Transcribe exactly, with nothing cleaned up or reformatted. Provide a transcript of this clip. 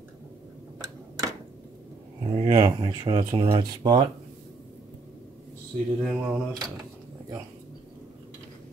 There we go. Make sure that's in the right spot. Seated in well enough. There we go.